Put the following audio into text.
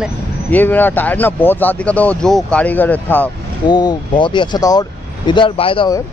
ये मेरा टायर ना बहुत ज़्यादा दिक्कत था, और जो कारीगर था वो बहुत ही अच्छा था। और इधर by the way.